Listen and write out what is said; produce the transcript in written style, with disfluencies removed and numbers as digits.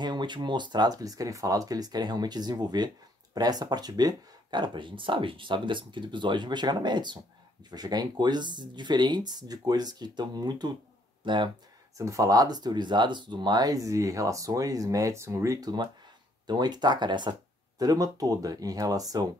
Realmente mostrar, do que eles querem falar, do que eles querem realmente desenvolver para essa parte B. Cara, pra gente sabe no 15º episódio a gente vai chegar na Madison. A gente vai chegar em coisas diferentes, de coisas que estão muito, né, sendo faladas, teorizadas, tudo mais, e relações, Madison, Rick, tudo mais. Então aí que tá, cara, essa trama toda em relação